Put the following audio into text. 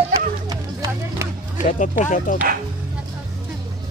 Shoutout po, shoutout.